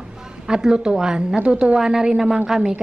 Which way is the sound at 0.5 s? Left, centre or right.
Centre.